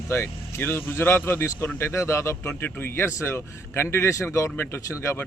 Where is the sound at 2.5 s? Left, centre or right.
Left.